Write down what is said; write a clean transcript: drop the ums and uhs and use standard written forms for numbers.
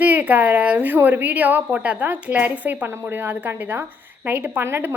ஒரு வீடியோவாக போட்டால் தான் கிளாரிஃபை பண்ண முடியும். அதுக்காண்டி தான் நைட்டு 12.